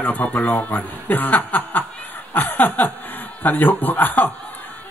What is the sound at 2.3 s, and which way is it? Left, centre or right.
Chuckle, left.